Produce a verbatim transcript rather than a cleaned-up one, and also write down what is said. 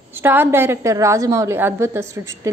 Star director Rajamouli అద్భుత సృష్టి.